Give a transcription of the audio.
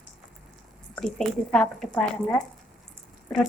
இப்படி செய்து சாப்பிட்டு பாருங்கள்.